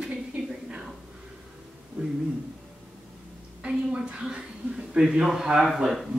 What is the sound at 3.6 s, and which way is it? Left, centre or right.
A woman's voice, right.